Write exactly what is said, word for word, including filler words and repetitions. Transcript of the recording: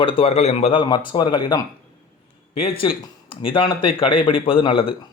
படுத்துவார்கள் என்பதால் மற்றவர்களிடம் பேச்சில் நிதானத்தை கடைபிடிப்பது நல்லது.